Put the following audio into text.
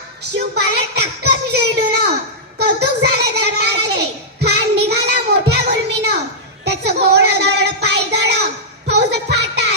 शिवबाला टाकतो चिरडून. कौतुक झालं दरबाराचे, खान निघाला मोठ्या गुलमीनं. त्याचं घोडदळ पायदळ फौज फाटा.